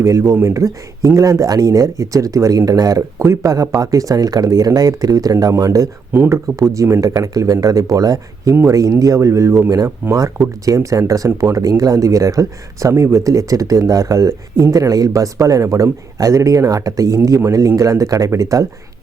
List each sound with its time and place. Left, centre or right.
0.0 s speech: right
3.2 s speech: right
6.1 s speech: right
9.6 s speech: right